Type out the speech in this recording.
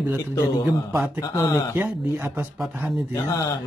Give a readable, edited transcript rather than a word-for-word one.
Bila terjadi gempa tektonik ya di atas patahan itu ya.